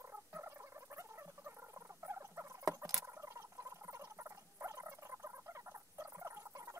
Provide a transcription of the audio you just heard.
(no speech)